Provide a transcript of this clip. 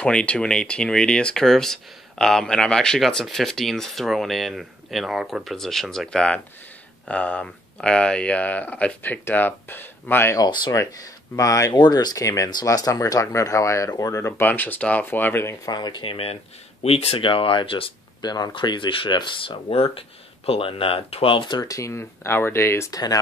22 and 18 radius curves. And I've actually got some 15s thrown in awkward positions like that. I've picked up my orders came in. So last time we were talking about how I had ordered a bunch of stuff. Well, everything finally came in. Weeks ago, I just been on crazy shifts at work, pulling 12, 13-hour days, 10-hour.